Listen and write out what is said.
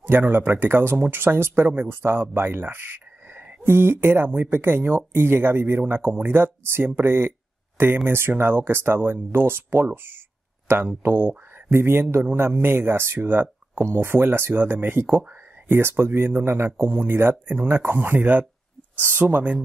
Ya no lo he practicado hace muchos años, pero me gustaba bailar. Y era muy pequeño y llegué a vivir en una comunidad. Siempre te he mencionado que he estado en dos polos, tanto viviendo en una mega ciudad como fue la Ciudad de México y después viviendo en una comunidad sumamente